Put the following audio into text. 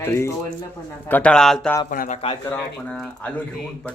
तरी पवनला पण आता कटाळा आलता, पण आता काय करावं, पण आलो घेऊन.